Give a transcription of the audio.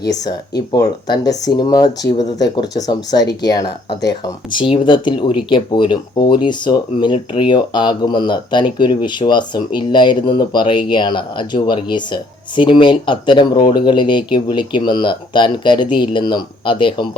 വർഗീസ് ഇപ്പോൾ തന്റെ സിനിമാ ജീവിതത്തെക്കുറിച്ച് സംസാരിക്കുകയാണ് അദ്ദേഹം. ജീവിതത്തിൽ ഒരിക്കൽ പോലും പോലീസോ മിലിട്ടറിയോ ആകുമെന്ന് തനിക്കൊരു വിശ്വാസം ഇല്ലായിരുന്നെന്ന് പറയുകയാണ് അജു വർഗീസ്. സിനിമയിൽ അത്തരം റോളുകളിലേക്ക് വിളിക്കുമെന്ന് താൻ കരുതിയില്ലെന്നും അദ്ദേഹം.